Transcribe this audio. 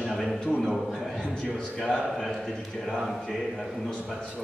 21 di Oscar dedicherà anche uno spazio.